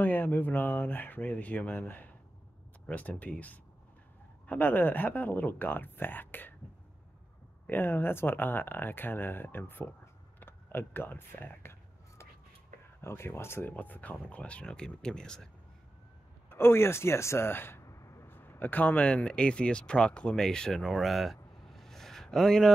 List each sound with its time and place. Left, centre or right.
0.0 s speech: left
7.7 s speech: left
13.0 s speech: left
13.7 s speech: left; by 15.5 s centre
16.4 s speech: left
17.5 s speech: left
17.8 s vehicle: left
18.2 s a sound: left
19.0 s speech: left
20.8 s a sound: centre